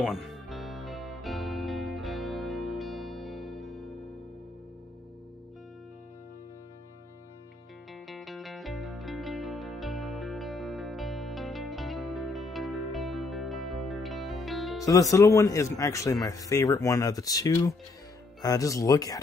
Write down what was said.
One. So this little one is actually my favorite one of the two. Just look at